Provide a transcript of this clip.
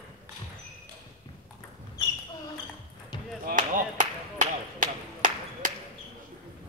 No, brawo, brawo.